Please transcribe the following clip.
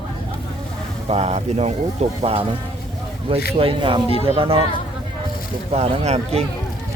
ปลาพี่น้องโอ้ตกปลาเนาะ ด้วยสวยงามดีแท้บ้าเนาะ ตกปลานะงามจริง